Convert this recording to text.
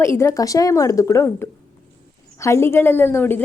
ಇದರ ಕಷಾಯ ಮಾಡೋದು ಕೂಡ ಉಂಟು. ಹಳ್ಳಿಗಳೆಲ್ಲ ನೋಡಿದರೆ.